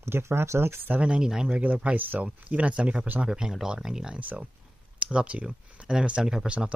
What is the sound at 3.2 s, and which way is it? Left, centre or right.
Speech, centre.